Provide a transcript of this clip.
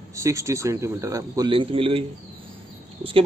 60 centimetre हमको length मिल गई है। उसके।